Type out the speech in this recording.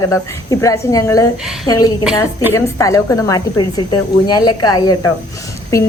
ഇപ്രാവശ്യം ഞങ്ങളിരിക്കുന്ന സ്ഥിരം സ്ഥലമൊക്കെ ഒന്ന് മാറ്റി പിടിച്ചിട്ട് ഊഞ്ഞാലിലൊക്കെ ആയി കേട്ടോ. പിന്നെ.